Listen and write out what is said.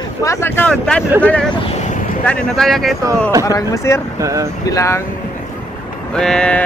Masa kau tadi na tanya ka itu orang Mesir bilang.